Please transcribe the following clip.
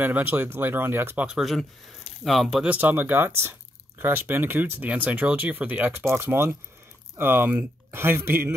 And eventually later on the Xbox version. But this time I got Crash Bandicoot, the N. Sane Trilogy for the Xbox One. I've beaten